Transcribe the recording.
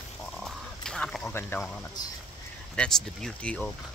Oh, napakaganda mga kamats. That's the beauty of